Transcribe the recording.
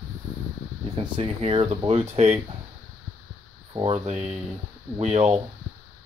You can see here the blue tape for the wheel.